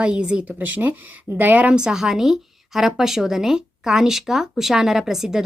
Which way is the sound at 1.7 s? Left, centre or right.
Centre.